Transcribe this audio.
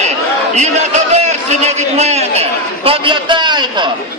І на завершення від мене пам'ятаймо,